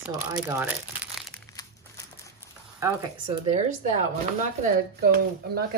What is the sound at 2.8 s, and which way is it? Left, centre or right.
Speech, centre.